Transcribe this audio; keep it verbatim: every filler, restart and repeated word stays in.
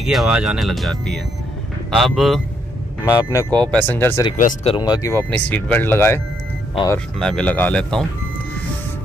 की आवाज़ आने लग जाती है। अब मैं अपने को पैसेंजर से रिक्वेस्ट करूंगा कि वो अपनी सीट बेल्ट लगाए और मैं भी लगा लेता हूँ।